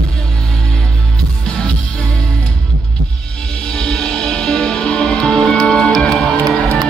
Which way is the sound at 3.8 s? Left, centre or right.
Centre.